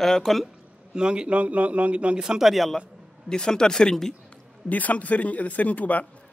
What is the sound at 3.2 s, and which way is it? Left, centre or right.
Speech, centre.